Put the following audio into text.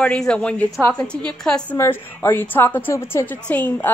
Or when you're talking to your customers or you're talking to a potential team